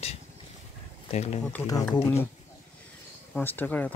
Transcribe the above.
দেখলেন কতটা ঘুগনি 5 টাকার।